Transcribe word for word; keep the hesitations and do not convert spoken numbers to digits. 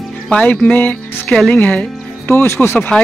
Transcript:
Pipe में scaling है तो इसको सफाई।